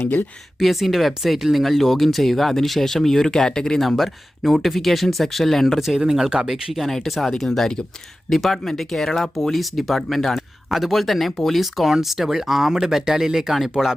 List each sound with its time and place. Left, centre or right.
0.6 s speech: centre; by 3.8 s left
3.8 s speech: centre
6.0 s speech: centre
6.8 s speech: centre